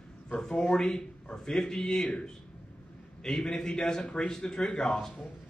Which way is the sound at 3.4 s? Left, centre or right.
Left.